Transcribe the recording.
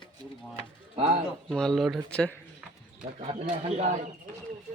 মাল লোড হচ্ছে।